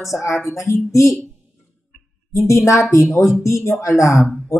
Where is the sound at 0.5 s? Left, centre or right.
Left.